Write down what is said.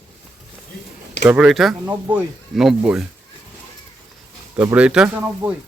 তারপরে এটা? 90। 90। তারপরে এটা? 95।